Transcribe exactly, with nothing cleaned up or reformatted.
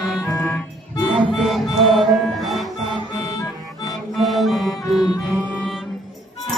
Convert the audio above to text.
מסכות.